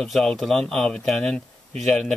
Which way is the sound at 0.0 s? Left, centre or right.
Centre.